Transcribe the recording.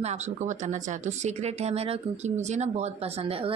मैं आप सबको बताना चाहती हूँ, सीक्रेट है मेरा, क्योंकि मुझे ना बहुत पसंद है। अगर